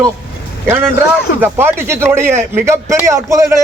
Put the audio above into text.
ஏனென்றால் இந்த பாட்டி சித்தருடைய மிகப்பெரிய அற்புதங்களை.